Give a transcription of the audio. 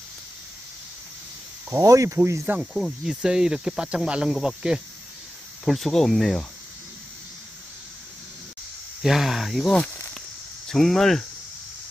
거의 보이지도 않고 있어야 이렇게 바짝 마른 것밖에 볼 수가 없네요. 야, 이거 정말.